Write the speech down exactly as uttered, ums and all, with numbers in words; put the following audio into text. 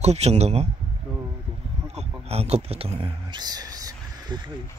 컵 정도만? 저도 한 컵 반. 한 컵 보통. 예, 알았어요. 그 사이.